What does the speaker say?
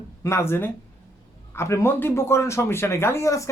না জেনে? আপনি মন্তব্য করেন, সমস্যা নেই, গালিগালাজ।